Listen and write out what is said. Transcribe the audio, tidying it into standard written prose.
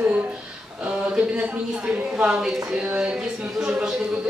Кабінет міністрів ухвалить дійсно дуже важливий.